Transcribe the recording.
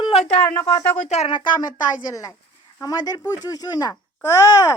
লইতে পারে না, কথা কইতে পারে না, কামের তাই জেল্লাই। আমাদের পুচু না কই।